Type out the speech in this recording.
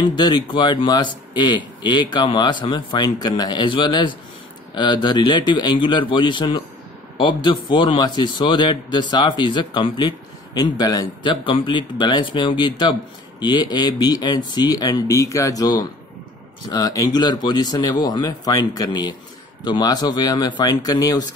The required mass A, A का मास हमें find करना है, as well as the relative angular position of the four masses so that the shaft is a complete in balance. जब complete balance में होगी तब ये A, B and C and D का जो एंगुलर पोजीशन है वो हमें फाइंड करनी है। तो मास ऑफ ए हमें फाइंड करनी है।